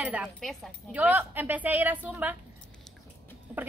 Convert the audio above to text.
Verdad. Yo empecé a ir a Zumba porque